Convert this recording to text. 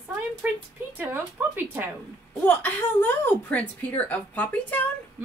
I am Prince Peter of Poppytown. Well, hello, Prince Peter of Poppytown.